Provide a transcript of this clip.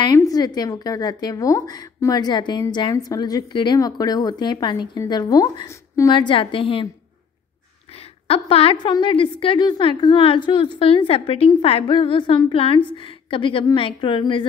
Enzymes रहते हैं वो क्या हो जाते हैं, वो मर जाते हैं। एंजाइम्स मतलब जो कीड़े मकोड़े होते हैं पानी के अंदर वो मर जाते हैं। Apart from the discard use, microorganism also useful in separating fibre of the some plants. कभी कभी माइक्रो ऑर्गेनिज्म।